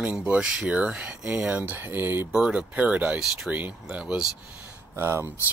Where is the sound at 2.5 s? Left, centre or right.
Right.